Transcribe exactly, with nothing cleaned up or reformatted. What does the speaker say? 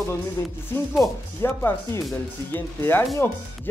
dos mil veinticinco y a partir del siguiente año ya